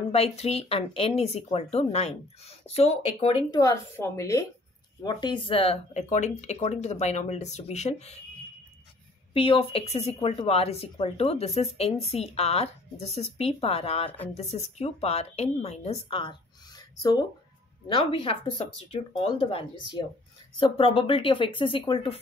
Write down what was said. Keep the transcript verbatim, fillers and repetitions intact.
By three and n is equal to nine. So according to our formulae, what is uh, according according to the binomial distribution, P of x is equal to R is equal to, this is N C R, this is P power R, and this is Q power n minus R. So now we have to substitute all the values here. So probability of x is equal to